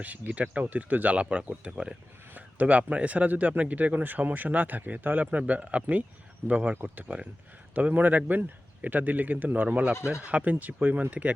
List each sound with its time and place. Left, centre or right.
0.0 s a man's voice: right